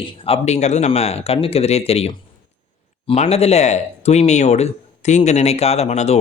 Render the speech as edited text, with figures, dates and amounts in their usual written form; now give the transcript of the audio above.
அப்படிங்கிறது நம்ம கண்ணுக்கு எதிரே தெரியும். மனதில் தூய்மையோடு தீங்கு நினைக்காத மனதோடு.